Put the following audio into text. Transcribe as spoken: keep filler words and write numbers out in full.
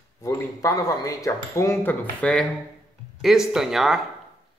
Vou limpar novamente a ponta do ferro, estanhar.